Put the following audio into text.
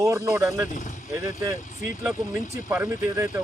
Overload అన్నది ఏదైతే ఫీట్లకు మించి పరిమితి ఏదైతే.